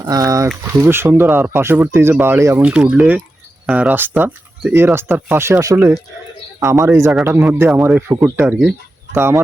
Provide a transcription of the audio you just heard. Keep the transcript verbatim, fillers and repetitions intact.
খুবই সুন্দর। আর পার্শ্ববর্তী যে বাড়ি এমনকি উঠলে রাস্তা, তো এই রাস্তার পাশে আসলে আমার এই জায়গাটার মধ্যে আমার এই পুকুরটা আর কি। তা আমার।